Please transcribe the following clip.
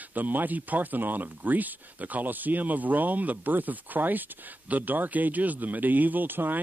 the mighty Parthenon of Greece, the Colosseum of Rome, the birth of Christ, the Dark Ages, the medieval times.